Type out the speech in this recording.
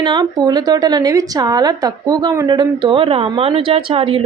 పూల తోటలు అనేవి చాలా తక్కువగా ఉండడంతో రామానుజాచార్యులు.